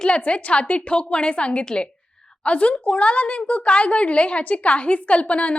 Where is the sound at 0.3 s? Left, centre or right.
Left.